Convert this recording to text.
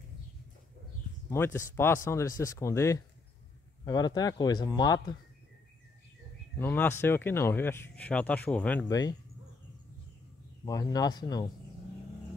Muito espaço onde ele se esconder. Agora tem a coisa, mata. Não nasceu aqui não, viu? Já tá chovendo bem. Mas não nasce não.